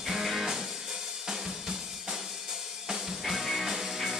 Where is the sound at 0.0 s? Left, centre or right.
Centre.